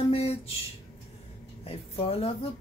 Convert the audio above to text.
Damage. I follow the